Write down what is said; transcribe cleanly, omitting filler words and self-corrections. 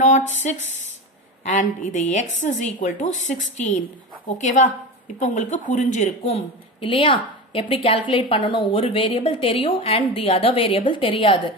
106 and இது x is equal to 16. ஓகேவா? இப்போ உங்களுக்கு புரிஞ்சிருக்கும் இல்லையா, எப்படி கால்குலேட் பண்ணணும்? ஒரு வேரியபிள் தெரியும் and the other variable தெரியாது.